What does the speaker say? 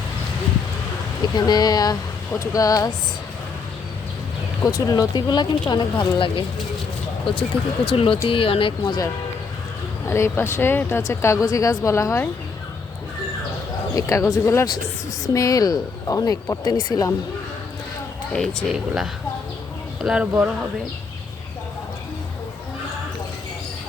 এখানে কচু গাছ, কচুর লতিগুলা কিন্তু অনেক ভালো লাগে। কচু থেকে কচুর লতি অনেক মজার। আর এই পাশে এটা হচ্ছে কাগজি গাছ বলা হয়। এই কাগজিগুলার স্মেল অনেক, পড়তে নিছিলাম। এই যে এগুলা আরো বড় হবে।